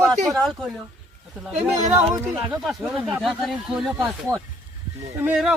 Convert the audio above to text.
Passport હાલ ખોલ્યો. એ મેરા હોતી. મોઢા કરીને ખોલ્યો પાસપોર્ટ. એ મેરા.